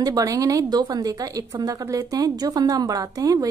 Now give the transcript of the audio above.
फंदे बढ़ेंगे नहीं, दो फंदे का एक फंदा कर लेते हैं। जो फंदा हम बढ़ाते हैं वही।